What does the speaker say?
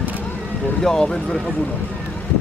Boriya avê li vir hebûna.